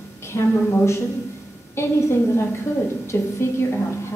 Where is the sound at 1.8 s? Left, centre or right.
Left.